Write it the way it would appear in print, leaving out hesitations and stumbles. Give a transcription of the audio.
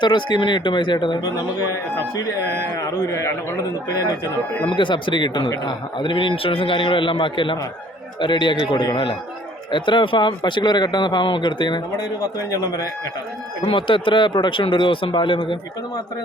എത്ര രൂപ സ്കീമിന് കിട്ടും പൈസ ആയിട്ടത്? ഇപ്പം നമുക്ക് സബ്സിഡി 60 രൂപ, ഒരെണ്ണത്തിന് 30,000 വെച്ചാൽ നമുക്ക് സബ്സിഡി കിട്ടുന്നത്. അതിന് പിന്നെ ഇൻഷുറൻസും കാര്യങ്ങളും എല്ലാം ബാക്കിയെല്ലാം റെഡിയാക്കി കൊടുക്കണം അല്ലേ? എത്ര ഫാം പശുക്കൾ വരെ കെട്ടാവുന്ന ഫാം നമുക്ക് എടുത്തേക്കുന്നത്? നമ്മുടെ ഒരു 10-15 എണ്ണം വരെ കെട്ടാം. ഇപ്പം മൊത്തം എത്ര പ്രൊഡക്ഷൻ ഉണ്ട് ഒരു ദിവസം പാല് നമുക്ക്? ഇപ്പം നമ്മൾ അത്രയും.